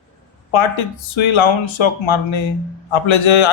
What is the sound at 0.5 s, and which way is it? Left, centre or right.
A man's voice, left.